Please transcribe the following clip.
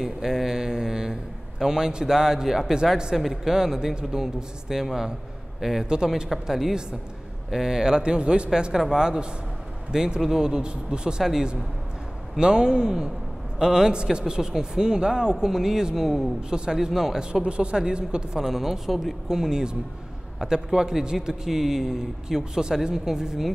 É uma entidade, apesar de ser americana, dentro de um sistema totalmente capitalista, ela tem os dois pés cravados dentro do socialismo. Não antes que as pessoas confundam, ah, o comunismo, o socialismo, não, é sobre o socialismo que eu estou falando, não sobre comunismo. Até porque eu acredito que o socialismo convive muito.